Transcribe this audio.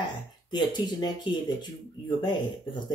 They're teaching that kid that you're bad because